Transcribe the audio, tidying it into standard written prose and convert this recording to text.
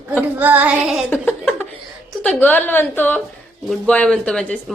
Good boy. तू तर girl म्हणतो, good boy म्हणतो माझ्या.